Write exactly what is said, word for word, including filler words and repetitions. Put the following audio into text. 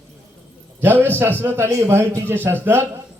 ज्यावेळेस शासनात आली, महायुतीच्या शासनात.